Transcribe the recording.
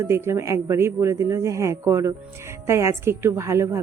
দেখলাম একবারেই বলে দিল যে হ্যাঁ করো। তাই আজকে একটু ভালোভাবে।